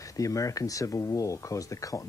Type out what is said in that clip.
The American Civil War caused the cotton